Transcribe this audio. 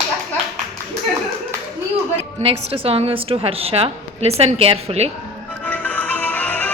Next song is to Harsha. Listen carefully.